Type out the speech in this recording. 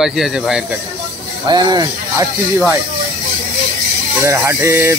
আছে ভাইয়ের কাছে। ভাই আমি আসছি জি ভাই। এবার হাটে।